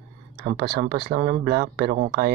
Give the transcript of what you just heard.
Hampas-hampas lang ng block, pero kung kaya